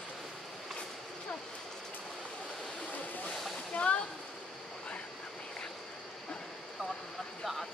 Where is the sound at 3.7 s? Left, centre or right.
Left.